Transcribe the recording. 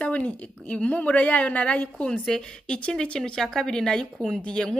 Isabune impumuro yayo narayikunze. Ikindi kintu cya kabiri nayikundiye.